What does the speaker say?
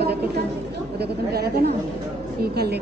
देखो तुम जा रहा था ना कि कल।